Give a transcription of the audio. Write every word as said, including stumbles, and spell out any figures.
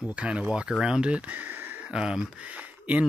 We'll kind of walk around it. Um, in